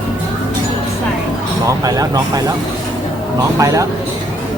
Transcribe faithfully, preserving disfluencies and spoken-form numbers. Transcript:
ฉีกใส่ น้องไปแล้วน้องไปแล้ว น้องไปแล้ว